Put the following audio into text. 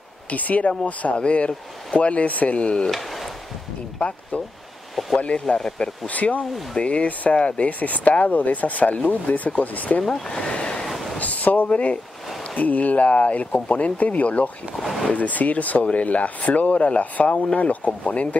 Quisiéramos saber cuál es el impacto o cuál es la repercusión de ese estado, de esa salud, de ese ecosistema sobre el componente biológico, es decir, sobre la flora, la fauna, los componentes.